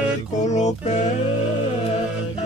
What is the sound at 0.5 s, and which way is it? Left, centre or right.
Music, left.